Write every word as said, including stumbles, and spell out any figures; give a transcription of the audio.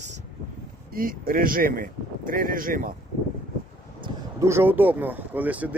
І режими. Три режима. Дуже удобно, коли сидиш.